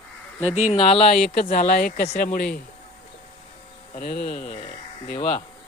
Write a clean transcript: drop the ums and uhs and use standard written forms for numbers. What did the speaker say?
नदी नाला एकच झाला आहे कचऱ्यामुळे. अरे देवा.